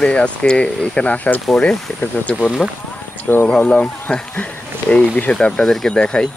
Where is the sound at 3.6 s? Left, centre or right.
Left.